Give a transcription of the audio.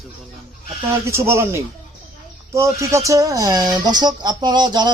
আপনার আর কিছু বলার নেই। তো ঠিক আছে দর্শক, আপনারা যারা